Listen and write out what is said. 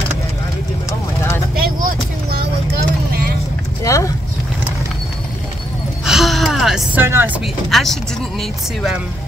Oh my God. They're watching while we're going there. Yeah? It's so nice. We actually didn't need to.